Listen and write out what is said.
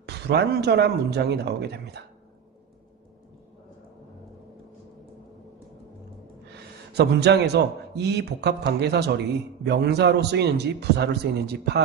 불완전한 문장이 나오게 됩니다. 그래서 문장에서 이 복합관계사절이 명사로 쓰이는지 부사로 쓰이는지